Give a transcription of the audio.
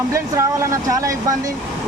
Ambulance రావాలన్నా చాలా ఇబ్బంది.